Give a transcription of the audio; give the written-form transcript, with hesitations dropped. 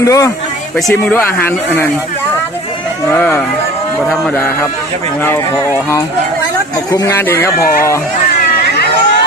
ดูไปชิมมึงดูอาหารอันนั้น เออบ่ธรรมดาครับ เราพอเฮา มาคุมงานเองครับพอ.